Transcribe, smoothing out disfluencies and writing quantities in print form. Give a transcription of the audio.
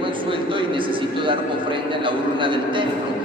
El sueldo y necesito dar ofrenda en la urna del templo.